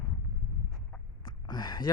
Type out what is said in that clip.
Я